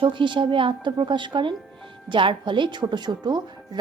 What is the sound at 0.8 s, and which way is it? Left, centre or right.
Speech, right.